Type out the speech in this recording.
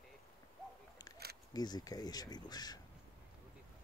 Gizike és Milus.